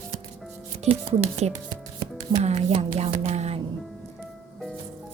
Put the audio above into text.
ที่คุณเก็บ มาอย่างยาวนาน